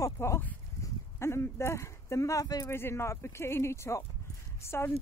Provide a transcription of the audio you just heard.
Top off, and the mother is in like a bikini top, sun.